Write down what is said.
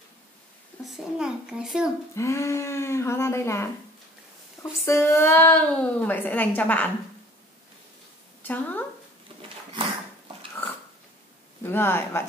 Nó sẽ là cái xương. À, hóa ra đây là khúc xương. Vậy sẽ dành cho bạn chó. Đúng rồi, bạn.